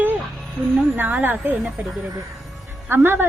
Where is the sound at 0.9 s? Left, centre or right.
Right.